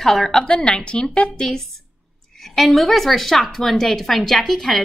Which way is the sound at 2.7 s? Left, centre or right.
Centre.